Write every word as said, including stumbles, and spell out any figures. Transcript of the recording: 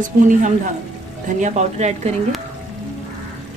Spoon ही हम धनिया powder add करेंगे।